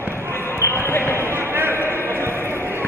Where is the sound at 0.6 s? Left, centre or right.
Left.